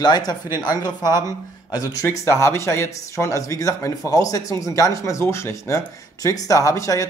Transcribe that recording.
Begleiter für den Angriff haben. Also Trickster habe ich ja jetzt schon. Also wie gesagt, meine Voraussetzungen sind gar nicht mal so schlecht, ne? Trickster habe ich ja jetzt.